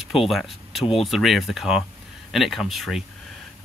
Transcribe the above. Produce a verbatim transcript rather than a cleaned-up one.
Pull that towards the rear of the car and it comes free.